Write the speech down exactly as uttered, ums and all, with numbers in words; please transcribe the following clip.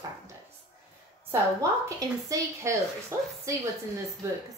Five days. So Walk and See Colors. Let's see what's in this book.